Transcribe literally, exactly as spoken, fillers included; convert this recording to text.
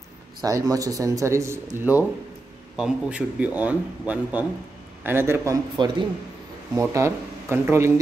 Soil moisture sensor is low, pump should be on, one pump, another pump for the motor controlling.